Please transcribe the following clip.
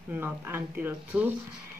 Not until 2.